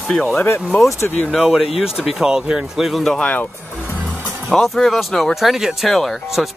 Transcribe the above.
Field. I bet most of you know what it used to be called here in Cleveland, Ohio. All three of us know. We're trying to get Taylor, so it's